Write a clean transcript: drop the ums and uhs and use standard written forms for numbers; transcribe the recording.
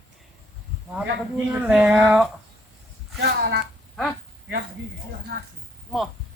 มามันก็อยู่นั่นแล้ว ฮะ หมอ